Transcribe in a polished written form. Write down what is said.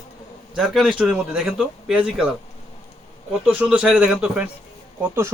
Zircon স্টোনের মধ্যে দেখেন তো পেঁয়াজি কালার, কত সুন্দর শাড়ি দেখেন তো ফ্রেন্ডস, কত।